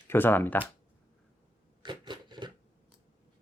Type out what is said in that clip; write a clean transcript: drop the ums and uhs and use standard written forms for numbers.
교전합니다.